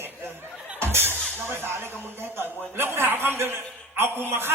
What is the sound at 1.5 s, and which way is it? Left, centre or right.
A man's voice, right.